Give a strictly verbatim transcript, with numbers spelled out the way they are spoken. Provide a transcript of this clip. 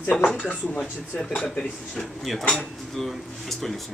Це велика сума чи це така пересічна? Ні, там е, пристойні суми.